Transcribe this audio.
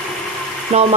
Normal.